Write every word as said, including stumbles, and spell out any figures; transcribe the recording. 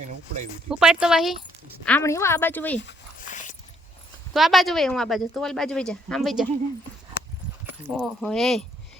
ઉપાડ તો વાહી આમણી હો, આ બાજુ વઈ તો, આ બાજુ વઈ, હું આ બાજુ, તું ઓલી બાજુ વઈ જા, આમ વઈ જા. ઓહો એ.